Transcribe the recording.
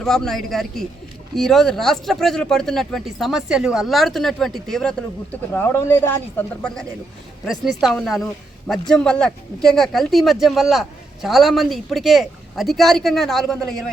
చంద్రబాబు నాయుడు గారికి ఈరోజు రాష్ట్ర ప్రజలు పడుతున్నటువంటి సమస్యలు, అల్లాడుతున్నటువంటి తీవ్రతలు గుర్తుకు రావడం లేదా అని ఈ సందర్భంగా నేను ప్రశ్నిస్తూ ఉన్నాను. మద్యం వల్ల, ముఖ్యంగా కల్తీ మద్యం వల్ల చాలామంది ఇప్పటికే అధికారికంగా 420.